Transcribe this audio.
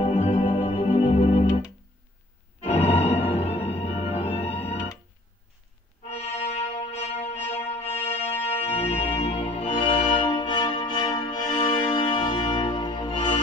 (no speech)